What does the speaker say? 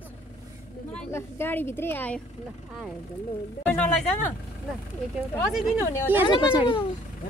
ल गाडीभित्रै आयो। ल आयो ल। नलैजान। ल एक एउटा अझै दिनुहुने हो। यहाँ छ पछाडि।